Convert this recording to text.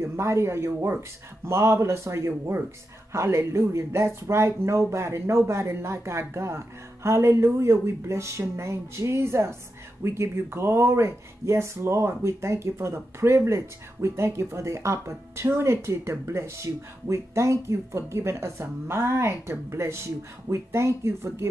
Mighty are your works. Marvelous are your works. Hallelujah. That's right. Nobody, nobody like our God. Hallelujah. We bless your name, Jesus. We give you glory. Yes, Lord. We thank you for the privilege. We thank you for the opportunity to bless you. We thank you for giving us a mind to bless you. We thank you for giving